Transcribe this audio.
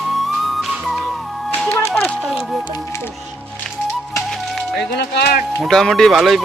মোটামুটি ভালোই।